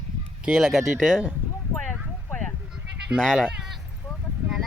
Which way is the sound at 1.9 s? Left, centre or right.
Centre.